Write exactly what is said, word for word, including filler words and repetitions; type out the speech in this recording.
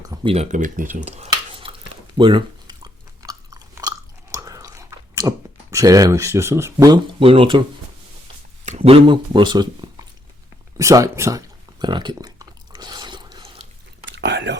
Bir dakika bekleyeceğim. Buyurun. Hop, bir şeyler yemek istiyorsunuz. Buyurun, buyurun oturun. Buyurun, buyurun. Burası müsait, müsait. Merak etmeyin. Alo.